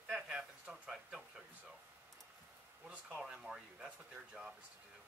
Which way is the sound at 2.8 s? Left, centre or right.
Centre.